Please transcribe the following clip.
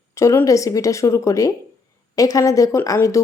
চলুন রেসিপিটা শুরু করি। এখানে দেখুন আমি 2